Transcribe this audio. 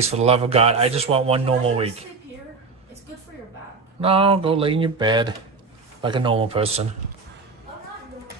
For the love of God, I just want one normal week. Sleep here. It's good for your back. No, go lay in your bed like a normal person. I'm not normal.